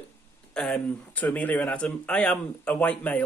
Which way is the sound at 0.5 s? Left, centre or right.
Centre.